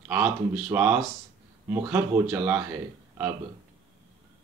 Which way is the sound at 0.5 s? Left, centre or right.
Centre.